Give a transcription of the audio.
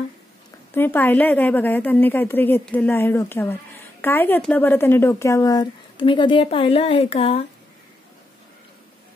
तुम्ही पाहिलंय काय? बघा, त्यांनी काहीतरी घेतलेलं आहे डोक्यावर. काय घेतलं बरं त्यांनी डोक्यावर? तुम्ही कधी हे पाहिलं आहे का?